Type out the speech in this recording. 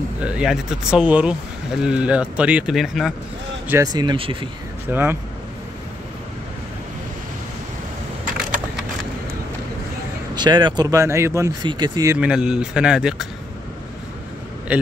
يعني تتصوروا الطريق اللي نحن جالسين نمشي فيه. تمام. شارع قربان أيضا في كثير من الفنادق.